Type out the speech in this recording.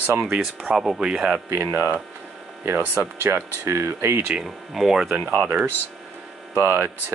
Some of these probably have been subject to aging more than others, but